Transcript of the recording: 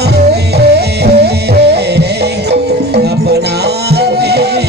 Ngapa nanging?